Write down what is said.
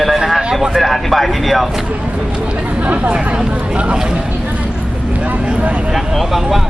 เลยนะฮะ เดี๋ยวผมจะได้อธิบายทีเดียว อยากขอบางว่า